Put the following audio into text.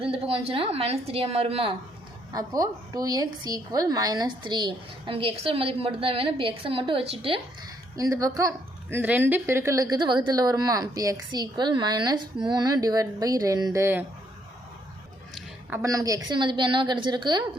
இந்த பக்கம் வந்துச்சுன்னா மைனஸ் த்ரீயாக மாறுமா? அப்போது 2x equal -3. நமக்கு எக்ஸோட மதிப்பு மட்டும் தான் வேணும். இப்போ எக்ஸை மட்டும் வச்சுட்டு இந்த பக்கம் இந்த ரெண்டு பெருக்கல் இருக்குது, வகுத்தில் வருமா? இப்போ X equal -3 divide by 2. அப்போ நமக்கு எக்ஸ் மதிப்பு என்னவா கிடச்சிருக்கு?